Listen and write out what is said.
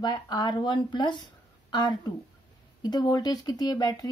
By R1 plus R2. इथे voltage किती आहे बॅटरी?